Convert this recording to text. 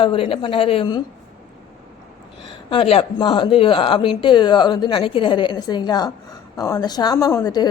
அவர் என்ன பண்ணார் இல்லை வந்து அப்படின்ட்டு அவர் வந்து நினைக்கிறாரு. என்ன சரிங்களா? அந்த ஷாமா வந்துட்டு.